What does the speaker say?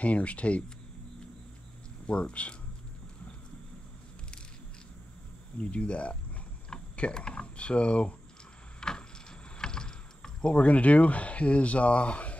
Painter's tape works when you do that. Okay, so what we're going to do is